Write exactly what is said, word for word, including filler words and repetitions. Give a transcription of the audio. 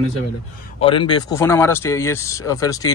से पहले। और इन बेवकूफ़ों ने हमारा ये फिर।